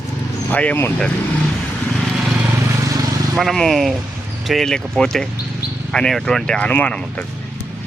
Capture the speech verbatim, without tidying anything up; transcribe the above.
భయం ఉంటుంది. మనము చేయలేకపోతే అనేటువంటి అనుమానం ఉంటుంది.